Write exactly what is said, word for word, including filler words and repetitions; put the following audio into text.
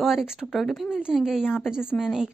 और extra product भी मिल जाएंगे। यहाँ पे जैसे मैंने एक।